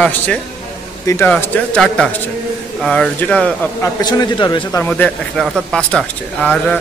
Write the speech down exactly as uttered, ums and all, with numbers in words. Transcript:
আসছে, তিনটা আসছে, চারটা আসছে, আর যেটা আর পেছনে যেটা রয়েছে তার মধ্যে একটা, অর্থাৎ পাঁচটা আসছে। আর।